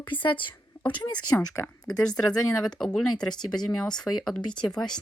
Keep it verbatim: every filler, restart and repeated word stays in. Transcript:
Opisać, o czym jest książka, gdyż zdradzenie nawet ogólnej treści będzie miało swoje odbicie właśnie.